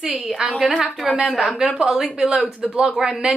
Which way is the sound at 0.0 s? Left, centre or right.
Centre.